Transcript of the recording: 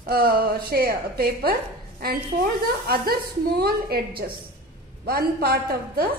paper and fold the other small edges, one part of the